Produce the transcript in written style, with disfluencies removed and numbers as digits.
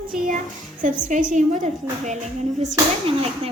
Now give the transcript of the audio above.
ചെയ്യുക. സബ്സ്ക്രൈബ് ചെയ്യുമ്പോൾ തൊട്ടുള്ള bell icon press ചെയ്യുക. ഞങ്ങൾ.